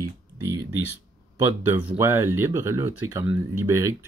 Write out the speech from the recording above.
des spots de voie libres, là, comme libérés.